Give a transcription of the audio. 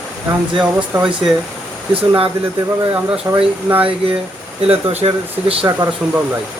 এখন যে অবস্থা হয়েছে, কিছু না দিলে তো এভাবে আমরা সবাই না এগিয়ে এলে তো সে চিকিৎসা করা সম্ভব নয়।